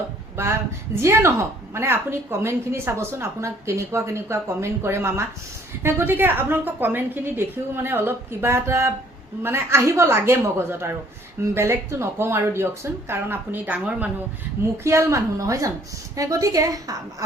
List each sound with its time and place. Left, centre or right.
0.4 s a woman's voice: right
14.8 s a woman's voice: right